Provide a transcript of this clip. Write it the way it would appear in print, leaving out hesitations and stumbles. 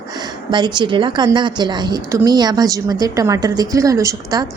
बारीक चिरलेला कांदा घातलेला आहे. तुम्ही या भाजीमध्ये टमाटर देखील घालू शकतात.